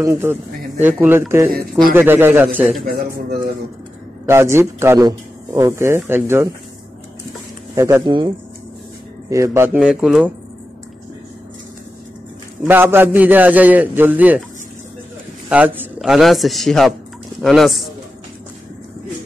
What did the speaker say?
तो ये कुल के देखाई যাচ্ছে। রাজীব কানু, ওকে, একজন, एक आदमी, ये बाद में कुलो। आप भी इधर आ जाइए जल्दी। आज अनास शिहाब अनास।